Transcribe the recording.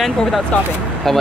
For without stopping. How much?